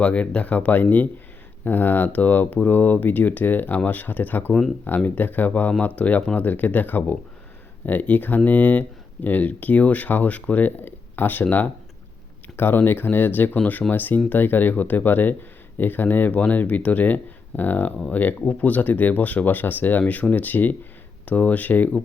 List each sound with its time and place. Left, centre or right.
0.0 s speech: left
12.5 s speech: left